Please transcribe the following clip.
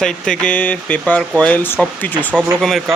Side থেকে paper, coil সব কিছু, সব রকমের কাজ।